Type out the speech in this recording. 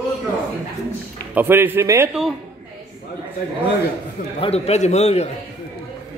Oferecimento? Bar do Pé de Manga. Bar do Pé de Manga.